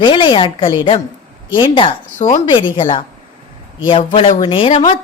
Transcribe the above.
வேலையாட்களிடம், ஏண்டா சோம்பேறிகளா, எவ்வளவு நேரமா